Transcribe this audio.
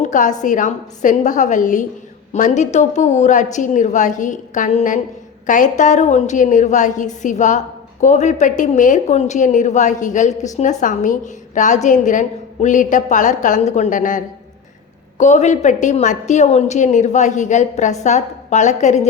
காசிராம், செண்பகவல்லி, மந்தித்தோப்பு ஊராட்சி நிர்வாகி கண்ணன், கயத்தாறு ஒன்றிய நிர்வாகி சிவா, கோவில்பட்டி மேற்கொன்றிய நிர்வாகிகள் கிருஷ்ணசாமி, ராஜேந்திரன் உள்ளிட்ட பலர் கலந்து கொண்டனர். கோவில்பட்டி மத்திய ஒன்றிய நிர்வாகிகள் பிரசாத், வழக்கறிஞர்.